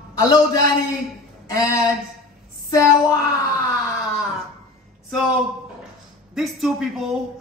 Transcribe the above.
Hello, Danny and Serwaa. So these two people